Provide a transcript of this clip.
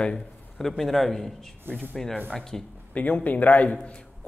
Cadê o pendrive, gente? Perdi o pendrive. Aqui. Peguei um pendrive.